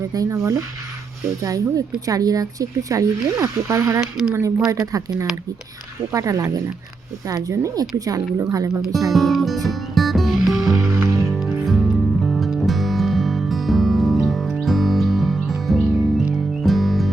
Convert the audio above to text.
তাই না বলো? তো যাই হোক, একটু চাড়িয়ে রাখছি। একটু চাড়িয়ে দিলে না পোকা ধরার মানে ভয়টা থাকে না আর কি, পোকাটা লাগে না। তো তার জন্যই একটু চালগুলো ভালোভাবে ছাড়িয়ে দিচ্ছি।